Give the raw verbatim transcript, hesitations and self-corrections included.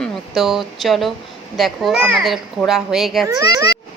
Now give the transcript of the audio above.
তো চলো দেখো আমাদের ঘোরা হয়ে গেছে।